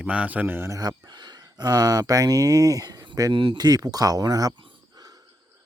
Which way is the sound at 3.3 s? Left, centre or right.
Right.